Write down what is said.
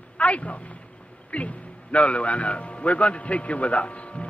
I go. Please. No, Luana. We're going to take you with us.